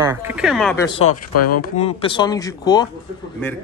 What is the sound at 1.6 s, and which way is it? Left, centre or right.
A man's voice, centre.